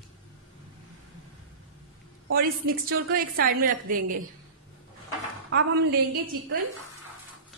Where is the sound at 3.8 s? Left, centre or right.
Right.